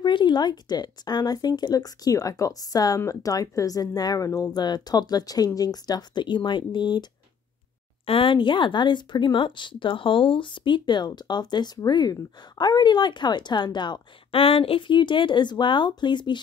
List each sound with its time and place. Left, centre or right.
0.0 s speech: left
8.2 s speech: left
14.8 s speech: left